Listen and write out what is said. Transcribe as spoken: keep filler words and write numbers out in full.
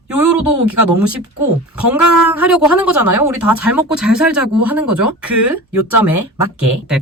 요요로도 오기가 너무 쉽고 건강하려고 하는 거잖아요. 우리 다 잘 먹고 잘 살자고 하는 거죠. 그 요점에 맞게. 네.